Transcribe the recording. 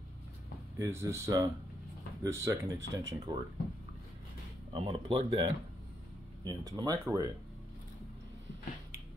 Is this second extension cord. I'm going to plug that into the microwave.